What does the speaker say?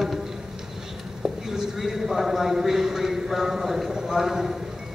He was greeted by my great-great-grandfather, Kapalani.